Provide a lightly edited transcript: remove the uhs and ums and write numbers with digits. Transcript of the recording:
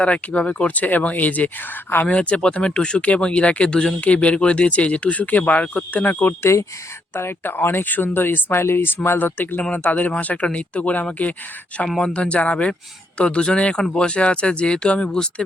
তারা কীভাবে করছে। এবং এই যে আমি হচ্ছে প্রথমে টুসুকে এবং ইরাকে দুজনকেই বের করে দিয়েছি। এই যে টুসুকে বার করতে না করতেই তারা একটা অনেক সুন্দর ইসমাইল ইসমাইল ধরতে গেলে মানে তাদের ভাষা একটা নৃত্য করে আমাকে সম্বোধন জানাবে। তো দুজনেই এখন বসে আছে, যেহেতু আমি বুঝতে।